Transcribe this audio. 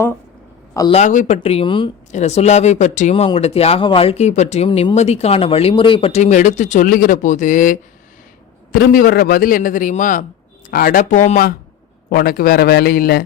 அல்லாஹ்வை பற்றியும் ரசுல்லாவை பற்றியும் அவங்களோட தியாக வாழ்க்கையை பற்றியும் நிம்மதிக்கான வழிமுறை பற்றியும் எடுத்து சொல்லுகிற போது திரும்பி வர்ற பதில் என்ன தெரியுமா? அட போமா, உனக்கு வேற வேலை இல்லை.